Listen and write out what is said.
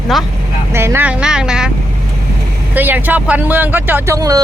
เนาะในนาคนะคะ คืออย่างชอบขวัญเมืองก็เจาะจงเล